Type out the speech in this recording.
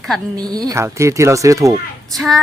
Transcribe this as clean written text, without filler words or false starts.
คันนี้ ครับที่เราซื้อถูก ใช่